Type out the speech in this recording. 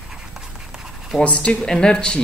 Positive energy.